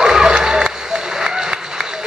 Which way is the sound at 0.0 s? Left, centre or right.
Centre.